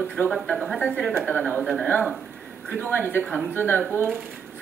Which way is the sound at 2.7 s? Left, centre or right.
Left.